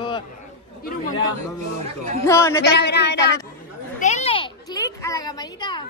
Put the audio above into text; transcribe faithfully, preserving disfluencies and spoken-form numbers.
Tiene un montón. No, no está Mirá, mirá, mirá. Denle click a la campanita.